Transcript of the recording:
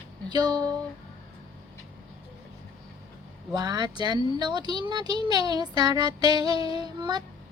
Yo vācano dinadine sarate